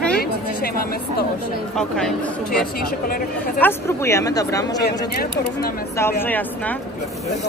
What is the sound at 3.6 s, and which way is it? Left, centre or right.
Speech, centre.